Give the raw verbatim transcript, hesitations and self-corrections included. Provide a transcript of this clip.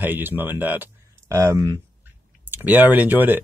Paige's mum and dad. Um, but yeah, I really enjoyed it.